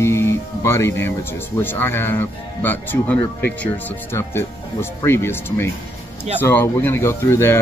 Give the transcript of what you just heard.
Body damages, which I have about 200 pictures of stuff that was previous to me. Yep. So we're going to go through that.